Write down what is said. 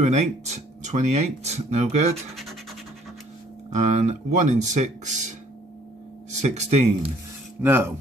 And 8, 28, no good. And 1 in 6, 16. No.